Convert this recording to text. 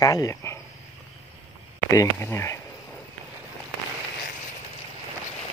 Cái gì? Tiền cả nhà.